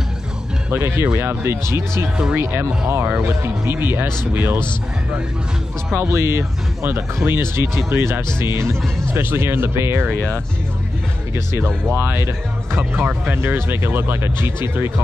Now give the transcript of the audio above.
Look at here, we have the GT3 MR with the BBS wheels. This is probably one of the cleanest GT3s I've seen, especially here in the Bay Area. You can see the wide cup car fenders make it look like a GT3 car.